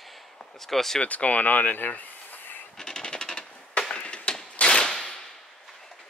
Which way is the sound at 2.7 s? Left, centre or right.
Centre.